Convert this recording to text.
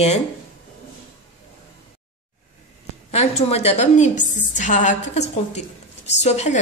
ها نتوما دابا منين بسستها هكا كتبقاو تبسوها بحال.